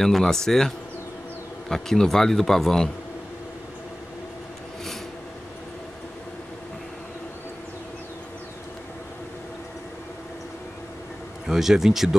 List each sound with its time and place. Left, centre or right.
0.0 s speech: centre
11.4 s speech: centre